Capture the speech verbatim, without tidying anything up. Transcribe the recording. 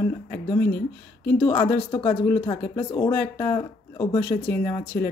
একদমই নেই, কিন্তু আদার্স তো কাজগুলো থাকে, প্লাস ওরও একটা অভ্যাসের চেঞ্জ আমার ছেলে।